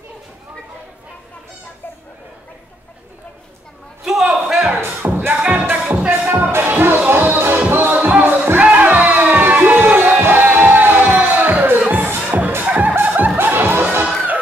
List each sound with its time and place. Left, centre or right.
4.0 s a sound: centre
4.5 s music: centre
4.7 s music: right
5.3 s music: right
8.5 s a sound: right
10.2 s music: right
13.0 s snicker: right
13.4 s music: right